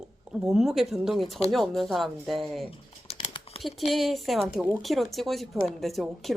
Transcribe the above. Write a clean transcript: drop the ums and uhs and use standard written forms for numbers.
몸무게 변동이 전혀 없는 사람인데 PT쌤한테 5kg 찌고 싶어 했는데 저 5kg.